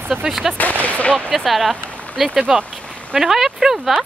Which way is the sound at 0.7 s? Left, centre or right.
Right.